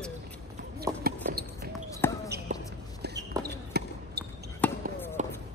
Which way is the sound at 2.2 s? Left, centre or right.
Right.